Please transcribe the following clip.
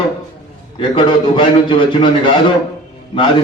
ఎక్కడో దుబాయ్ నుంచి వచ్చినని కాదు, నాది.